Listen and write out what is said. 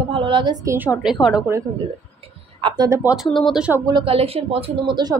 ভালো লাগে স্ক্রিনশট রেখে অর্ডার করে ফেলবেন। আপনাদের পছন্দ মতো সবগুলো কালেকশন, পছন্দ মতো সব।